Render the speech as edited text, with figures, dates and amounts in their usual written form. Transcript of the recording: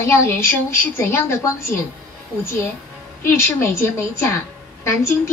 样人生是怎样的光景？五节，日吃美节美甲，南京。